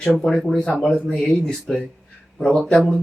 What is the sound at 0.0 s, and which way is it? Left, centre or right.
Speech, centre.